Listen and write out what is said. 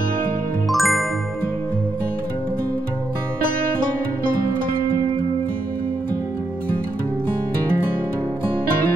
(no speech)